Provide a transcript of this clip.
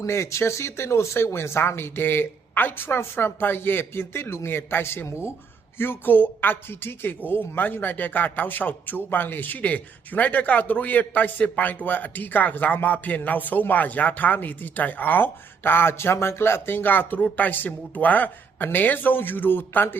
နဲ့ Chelsea အသင်းတို့စိတ်ဝင်စားနေတဲ့ Eintracht Frankfurt ရဲ့ပြင်သစ်လူငယ်တိုက်စစ်မှူး Hugo Ekitike ကို Man United ကတောက်လျှောက်ကြိုးပမ်းလေ့ရှိတယ်။ United ကသူတို့ရဲ့တိုက်စစ်ပိုင်းအတွက်အဓိကကစားသမားအဖြစ်နောက်ဆုံးမှလျာထားနေသည့်တိုင်အောင်ဒါ German Club အသင်းကသူတို့တိုက်စစ်မှူးအတွက်အနည်းဆုံးယူရိုတန်း